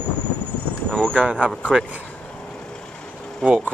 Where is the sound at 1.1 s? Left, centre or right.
Right.